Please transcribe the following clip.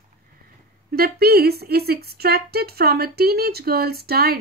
The piece is extracted from a teenage girl's diary.